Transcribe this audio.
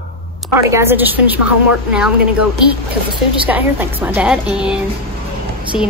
Alrighty guys, I just finished my homework. Now I'm gonna go eat because the food just got here. Thanks my dad, and see you.